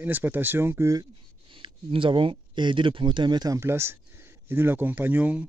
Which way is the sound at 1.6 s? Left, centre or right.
Right.